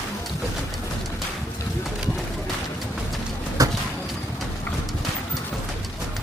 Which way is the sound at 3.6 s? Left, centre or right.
Right.